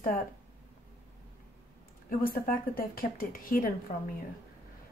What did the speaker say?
That it was the fact that they've kept it hidden from you.